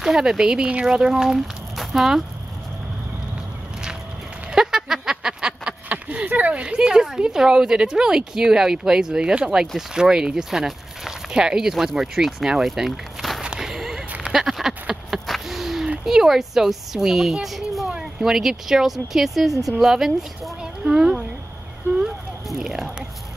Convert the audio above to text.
To have a baby in your other home? Huh? Throw it. He throws it. It's really cute how he plays with it. He doesn't like destroy it. He just kind of he just wants more treats now, I think. You are so sweet. I don't have any more. You want to give Cheryl some kisses and some lovin's? I don't have any more. Huh? Yeah.